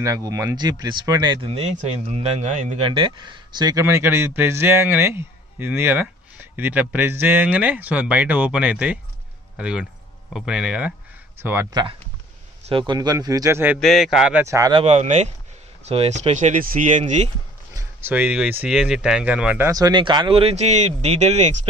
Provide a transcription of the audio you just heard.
నాకు మంచి plus point అవుతుంది. సో ఇది ఉండంగా, ఎందుకంటే సో ఇక్కడ మనం ఇక్కడ ఇది ప్రెస్ చేయంగానే ఇది ఉంది కదా, ఇది ఇట్లా ప్రెస్ చేయంగానే సో బయట ఓపెన్ అవుతాయి. అది కూడా ఓపెన్ అయినాయి కదా. సో అట్లా సో కొన్ని కొన్ని ఫ్యూచర్స్ అయితే కార్లో చాలా బాగున్నాయి. So especially CNG. So ఇది ఈ సిఎన్జి ట్యాంక్ అనమాట. సో నేను కార్ గురించి డీటెయిల్గా ఎక్స్ప్లెయిన్.